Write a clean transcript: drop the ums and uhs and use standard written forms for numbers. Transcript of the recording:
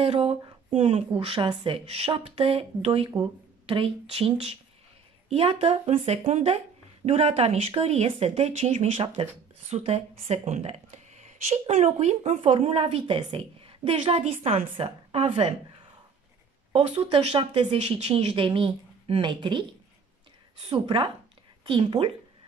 0, 1 cu 6, 7, 2 cu 3, 5. Iată, în secunde, durata mișcării este de 5700 secunde. Și înlocuim în formula vitezei. Deci la distanță avem 175.000 metri supra timpul.